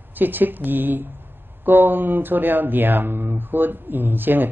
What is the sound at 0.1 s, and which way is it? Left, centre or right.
Speech, right.